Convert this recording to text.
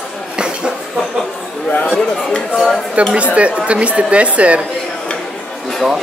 Der Mr. Dessert.